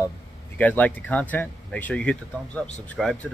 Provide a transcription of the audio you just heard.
If you guys like the content, make sure you hit the thumbs up, subscribe to the